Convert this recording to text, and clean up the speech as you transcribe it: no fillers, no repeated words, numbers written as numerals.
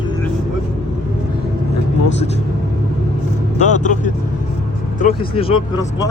Як носить. Да, трохи сніжок розквасив.